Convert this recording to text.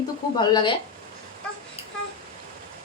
কিন্তু খুব ভালো লাগে।